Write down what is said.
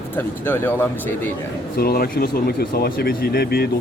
Tabii ki de öyle olan bir şey değil yani. Son olarak şunu sormak istiyorum. Savaş Cebeci ile bir